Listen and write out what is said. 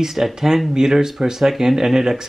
At 10 meters per second, and it